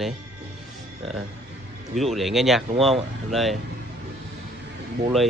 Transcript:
Đấy. Ví dụ để nghe nhạc đúng không ạ? Đây, Boley.